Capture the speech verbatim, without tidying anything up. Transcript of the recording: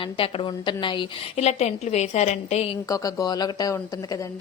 అంటే అక్కడ ఉంటున్నాయి. ఇలా టెంట్లు వేశారంటే ఇంకొక గోల ఒకటి ఉంటుంది కదండి.